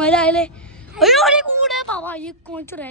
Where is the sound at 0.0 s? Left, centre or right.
Centre.